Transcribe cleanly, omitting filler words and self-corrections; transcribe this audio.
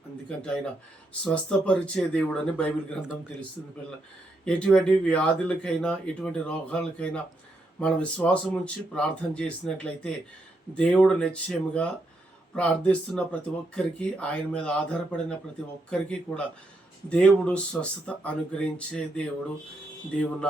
ఎందుకంటే ఆయన స్వస్థపరిచే దేవుడు అని బైబిల్ గ్రంథం తెలుస్తుంది పిల్లలు. ఎటువంటి వ్యాధులకైనా, ఎటువంటి రోగాలకైనా మన విశ్వాసం ఉంచి ప్రార్థన చేసినట్లయితే దేవుడు నిశ్చయముగా ప్రార్థిస్తున్న ప్రతి ఒక్కరికి, ఆయన మీద ఆధారపడిన ప్రతి ఒక్కరికి కూడా దేవుడు స్వస్థత అనుగ్రహించే దేవుడు. దేవుని.